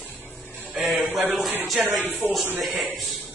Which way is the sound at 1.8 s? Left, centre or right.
Right.